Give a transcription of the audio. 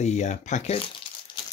The packet.